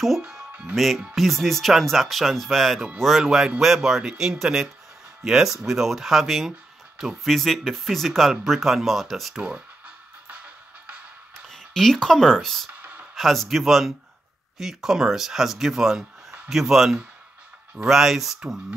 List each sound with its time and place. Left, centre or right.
0.5 s music: right
0.7 s speech: centre
10.2 s music: right
11.4 s speech: centre